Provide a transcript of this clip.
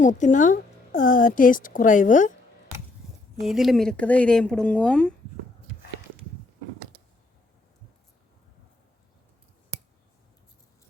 முத்தினா taste குறைவு. இதிலும் இருக்குது, இதையும் பிடுங்குவோம்.